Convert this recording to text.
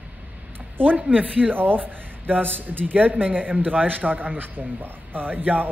Und mir fiel auf, dass die Geldmenge M3 stark angesprungen war. Jahr